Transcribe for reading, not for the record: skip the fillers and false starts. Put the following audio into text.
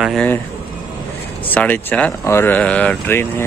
है 4:30 और ट्रेन है।